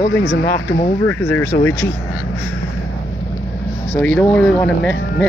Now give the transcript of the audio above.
Buildings and knocked them over because they were so itchy. So you don't really want to mess.